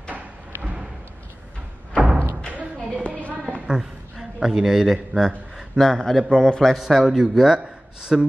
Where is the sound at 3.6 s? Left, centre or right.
Centre.